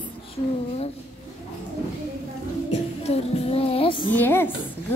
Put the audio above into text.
Shoes. Dress. Yes.